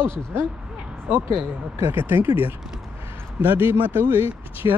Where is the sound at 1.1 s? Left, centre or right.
Right.